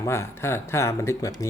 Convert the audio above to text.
ว่าถ้าบันทึกแบบนี้